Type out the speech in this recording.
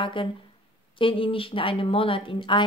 Nicht in einem Monat, in